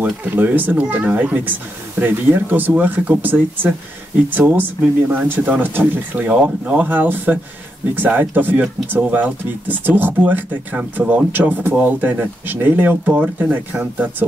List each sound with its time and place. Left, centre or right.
0.0 s speech: right